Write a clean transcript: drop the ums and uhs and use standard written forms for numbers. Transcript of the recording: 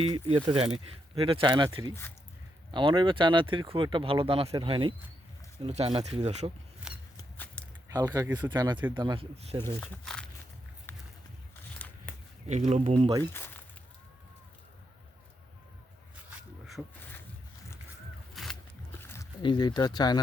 ইয়েতে যায়নি। তো এটা চায়না 3। আমারও এবার চায়না 3 খুব একটা ভালো দানা সেট হয়নি, কিন্তু চায়না 3 দর্শক, হালকা কিছু চায়না 3 দানা সেট হয়েছে। এগুলো বোম্বাই দর্শক। এই যে এটা চায়না।